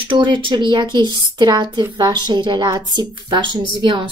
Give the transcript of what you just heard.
Szczury, czyli jakieś straty w Waszej relacji, w Waszym związku.